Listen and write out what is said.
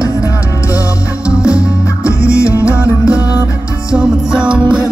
Baby, I'm running up. Summertime.